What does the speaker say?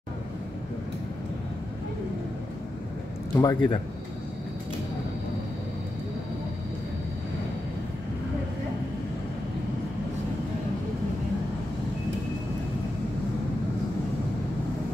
Nampak lagi tak?